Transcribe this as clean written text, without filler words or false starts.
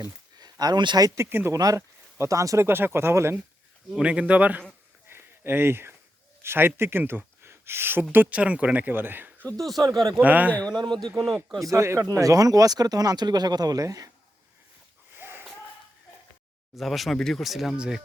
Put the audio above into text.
আর উনি সাহিত্যিক কিন্তু, ওনার অত আঞ্চলিক ভাষায় কথা বলেন, উনি কিন্তু আবার এই সাহিত্যিক কিন্তু শুদ্ধ উচ্চারণ করেন একেবারে। শুদ্ধ উচ্চারণ করে, কোনো নেই ওনার মধ্যে, কোনো শর্টকাট নাই। যখন ওয়াজ করে তখন আঞ্চলিক ভাষায় কথা বলে। যাবার সময় ভিডিও করছিলাম যে।